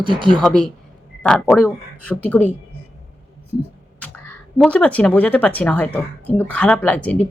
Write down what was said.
কী হবে। তারপরেও সত্যি করেই বলতে পারছি না, বোঝাতে পারছি না হয়তো, কিন্তু খারাপ লাগছে।